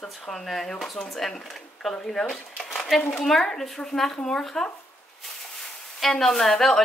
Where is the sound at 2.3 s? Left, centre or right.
Centre.